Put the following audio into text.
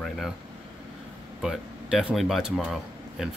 Right now, but definitely by tomorrow. And